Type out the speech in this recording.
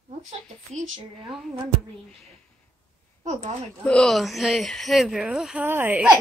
Looks like the future. I don't remember being here. Oh god, my god. Oh, hey, bro, hi. Wait.